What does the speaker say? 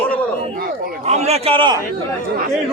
আমরা কারা? এই।